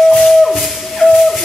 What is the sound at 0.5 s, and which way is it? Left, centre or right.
Music, centre.